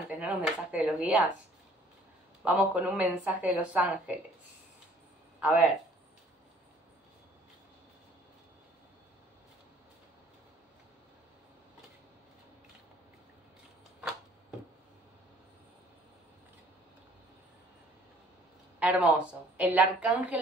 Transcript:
Antes, ¿no? Los mensajes de los guías. Vamos con un mensaje de los ángeles. A ver. Hermoso. El arcángel